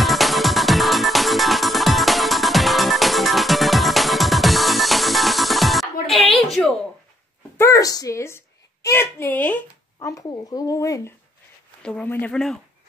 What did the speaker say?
Angel versus Anthony on pool. Who will win? The world may never know.